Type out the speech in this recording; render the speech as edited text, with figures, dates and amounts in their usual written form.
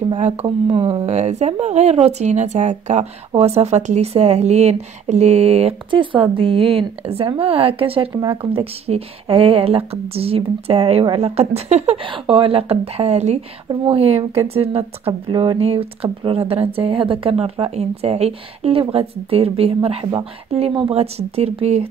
معكم زعما غير روتينات هكا، وصفات اللي ساهلين اللي اقتصاديين، زعما كنشارك معكم داكشي على قد الجيب نتاعي وعلى قد حالي. المهم كنتمنى تقبلوني وتقبلوا الهضرة نتاعي. هذا كان الرأي نتاعي، اللي بغات دير به مرحبا، اللي ما بغاتش دير به.